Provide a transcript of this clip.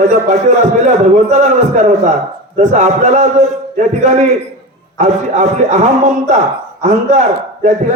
त्याच्या पाठीवर असलेल्या भगवंताला नमस्कार होता. तसं आपल्याला जर या ठिकाणी आपली अहम ममता, अहंकार त्या ठिकाणी.